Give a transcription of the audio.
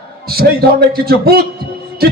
সেই ধরনের কিছু বুথ।